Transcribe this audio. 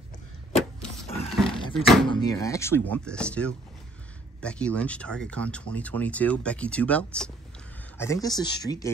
Every time I'm here, I actually want this too. Becky Lynch, TargetCon 2022, Becky Two Belts. I think this is Street Day.